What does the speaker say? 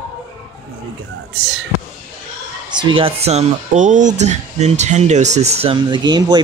What we got? So we got some old Nintendo system, the Game Boy.